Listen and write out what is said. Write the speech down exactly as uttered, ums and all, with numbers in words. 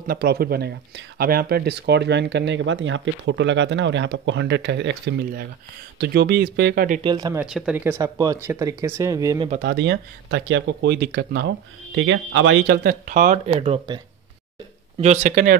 उतना प्रॉफिट बनेगा। अब यहाँ पे डिस्कॉर्ड ज्वाइन करने के बाद यहाँ पे फोटो लगा देना और यहाँ पे आपको हंड्रेड एक्स मिल जाएगा। तो जो भी इस पे का डिटेल था मैं अच्छे तरीके से आपको अच्छे तरीके से वे में बता दिया ताकि आपको कोई दिक्कत ना हो, ठीक है। अब आइए चलते हैं third air drop पे। जो सेकंड एयर।